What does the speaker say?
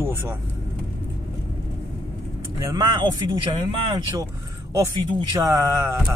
Ho fiducia nel Mancio, ho fiducia.